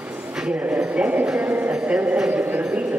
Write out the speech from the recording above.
12 Сосенко Виктор.